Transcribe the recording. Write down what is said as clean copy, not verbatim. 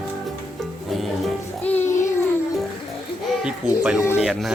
นี่ พี่ภูมิไปโรงเรียนนะ